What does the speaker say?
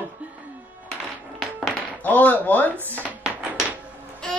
All at once?